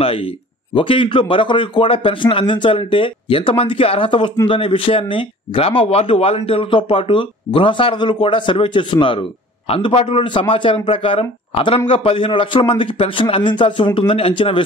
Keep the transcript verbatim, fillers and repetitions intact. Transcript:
ఒకే ఇంట్లో మరొకరికి కూడా పెన్షన్ అందించాలంటే ఎంతమందికి అర్హత వస్తుందనే విషయాన్ని గ్రామ వార్డు వాలంటీర్లతో పాటు గృహసారథులు కూడా సర్వే చేస్తున్నారు. అందుబాటులోని సమాచారం ప్రకారం అదనంగా పదిహేను లక్షల మందికి పెన్షన్ అందించాల్సి ఉంటుందని అంచనా.